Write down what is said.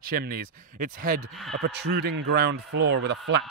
chimneys, its head a protruding ground floor with a flat